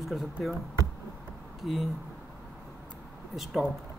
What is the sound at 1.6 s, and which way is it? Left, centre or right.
Speech, centre.